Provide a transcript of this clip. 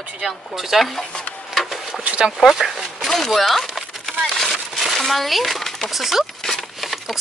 고추장. 고추장? 고추장 pork? 이건 뭐야? Tamale? 옥수수?